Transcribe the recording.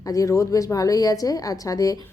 আজকে রোদ বেশ ভালোই আছে, আর ছাদে।